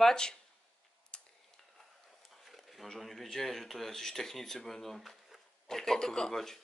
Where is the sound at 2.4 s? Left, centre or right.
Centre.